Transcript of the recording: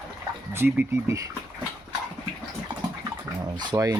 GBTV. Swine.